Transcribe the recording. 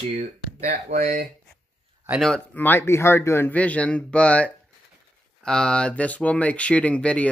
Shoot that way. I know it might be hard to envision, but this will make shooting video.